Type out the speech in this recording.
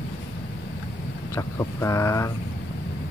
Cakep kan?